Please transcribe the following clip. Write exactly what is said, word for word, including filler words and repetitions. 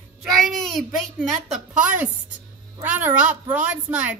Jamie beaten at the post. Runner-up, Bridesmaid.